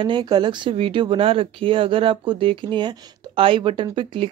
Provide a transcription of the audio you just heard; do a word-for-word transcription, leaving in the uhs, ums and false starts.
मैंने एक अलग से वीडियो बना रखी है, अगर आपको देखनी है तो आई बटन पे क्लिक।